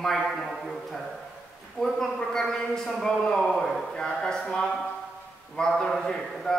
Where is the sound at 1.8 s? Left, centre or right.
Centre.